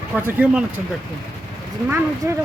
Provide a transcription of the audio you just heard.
কথা কিরম বানাচ্ছেন তো একটু? মানুষ।